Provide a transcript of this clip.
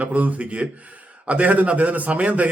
ജനപ്രതിനിധിക്ക് അദ്ദേഹത്തിന് സമയം.